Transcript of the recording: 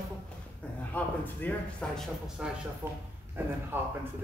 And hop into the air, side shuffle, side shuffle, and then hop into the